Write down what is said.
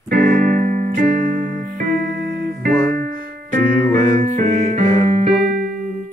1, 2, 3, 1, 2, and 3, and 1.